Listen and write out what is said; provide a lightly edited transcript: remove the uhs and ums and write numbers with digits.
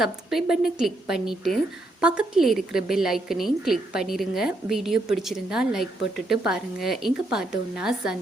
Subscribe பட்டனை click பண்ணிவிட்டு பக்கத்தில் இருக்கிற பெல் ஐக்கனையும் கிளிக் பண்ணிடுங்க. வீடியோ பிடிச்சிருந்தா லைக் போட்டுட்டு பாருங்கள். இங்கே பார்த்தோன்னா.